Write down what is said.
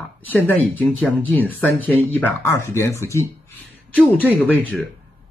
现在已经将近3120点附近，就这个位置。